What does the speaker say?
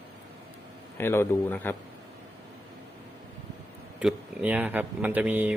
ให้เราดูนะครับ จุดนี้ครับ มันจะมี